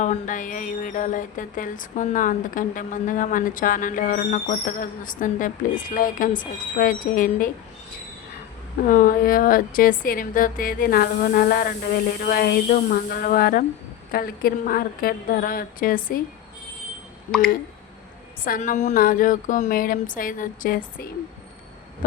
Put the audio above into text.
ఉన్నాయో ఈ వీడియోలో అయితే తెలుసుకుందాం. అందుకంటే ముందుగా మన ఛానల్ ఎవరన్నా కొత్తగా చూస్తుంటే please like and subscribe చేయండి. వచ్చేసి 8వ తేదీ 4వ నెల 2025 మంగళవారం. కలికిరి మార్కెట్ ధర వచ్చేసి సన్నము నాజూకు మీడియం సైజ్ వచ్చేసి.